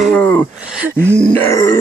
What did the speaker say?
No!